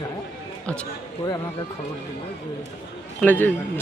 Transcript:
আচ্ছা। ওই আমাকে খবর দিল যে মানে যে।